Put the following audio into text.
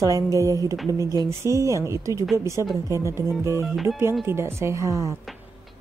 Selain gaya hidup demi gengsi, yang itu juga bisa berkaitan dengan gaya hidup yang tidak sehat.